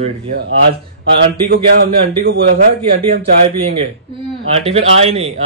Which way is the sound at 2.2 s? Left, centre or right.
Right.